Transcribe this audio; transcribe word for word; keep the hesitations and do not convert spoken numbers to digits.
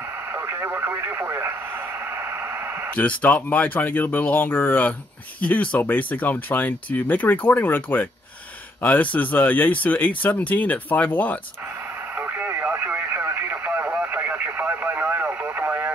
Okay, what can we do for you? Just stopping by, trying to get a bit longer uh, use. So basically, I'm trying to make a recording real quick. Uh, this is uh, Yaesu eight seventeen at five watts. Okay, Yaesu eight seventeen at five watts. I got you five by nine on both of my ends.